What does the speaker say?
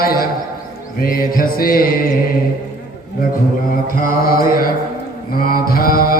వేధసే రఘునాథాయ నాథాయ.